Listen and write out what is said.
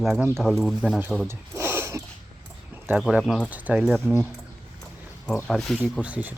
লাগান তাহলে উঠবে না সহজে। তারপরে আপনার হচ্ছে চাইলে আপনি আর কি কী করছি।